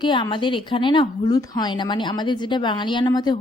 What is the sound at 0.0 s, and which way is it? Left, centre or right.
A woman's voice, centre.